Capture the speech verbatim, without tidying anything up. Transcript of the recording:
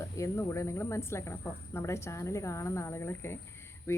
എന്നുകൂടെ നിങ്ങൾ മനസ്സിലാക്കണം. അപ്പോൾ നമ്മുടെ ചാനൽ കാണുന്ന ആളുകളൊക്കെ.